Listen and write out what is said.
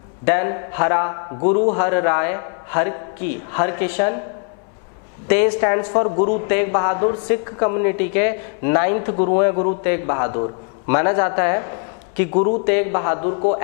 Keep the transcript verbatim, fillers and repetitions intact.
Then Hara, Guru Har Rai, Har की Har Kishan. Te stands for Guru Tegh Bahadur. Sikh community के ninth गुरु हैं गुरु तेग बहादुर। माना जाता है कि गुरु तेग बहादुर को।